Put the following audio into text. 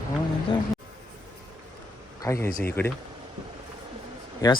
काय घ्यायचं इकडे? या.